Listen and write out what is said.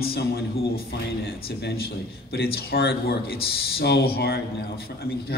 Someone who will finance eventually, but it's hard work. It's so hard now. I mean,